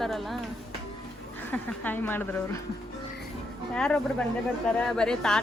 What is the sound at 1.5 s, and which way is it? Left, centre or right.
Speech, centre.